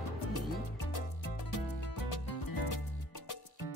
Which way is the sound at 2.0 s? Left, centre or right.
Left.